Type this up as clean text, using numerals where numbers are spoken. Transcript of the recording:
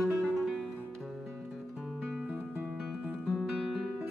(no speech)